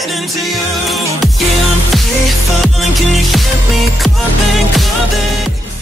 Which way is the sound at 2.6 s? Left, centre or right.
Centre.